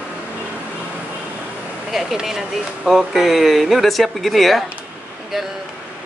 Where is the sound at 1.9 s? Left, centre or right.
Centre.